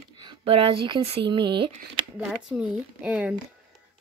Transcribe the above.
But as you can see me, that's me, and